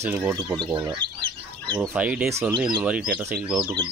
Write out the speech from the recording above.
Powder போட்டுக்கோங்க. ஒரு 5 days வந்து இந்த மாதிரி டெட்ராசைக்ளின் பவுட்ரு.